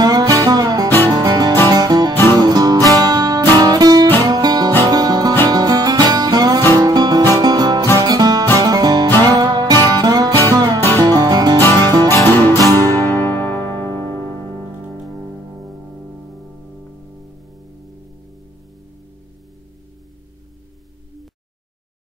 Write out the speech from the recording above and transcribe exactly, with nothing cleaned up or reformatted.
(no speech)